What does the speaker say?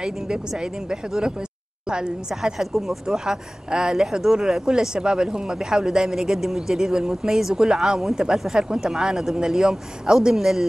سعيدين بك وسعيدين بحضورك، وإن شاء الله المساحات حتكون مفتوحة لحضور كل الشباب اللي هم بيحاولوا دائما يقدموا الجديد والمتميز. وكل عام وانت بألف خير، كنت معانا ضمن اليوم أو ضمن.